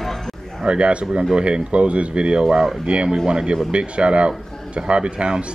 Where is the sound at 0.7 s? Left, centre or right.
Right.